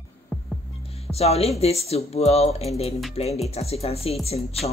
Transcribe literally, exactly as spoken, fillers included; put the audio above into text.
So I'll leave this to boil and then blend it. As you can see, it's in chunks.